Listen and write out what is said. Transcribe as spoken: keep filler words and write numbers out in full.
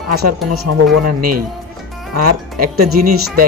আসার কোনো সম্ভাবনা নেই। আর একটা জিনিস।